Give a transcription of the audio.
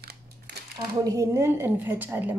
አሁን ይሄንን እንፈጫለን።